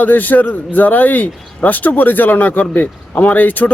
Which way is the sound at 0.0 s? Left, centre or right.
Left.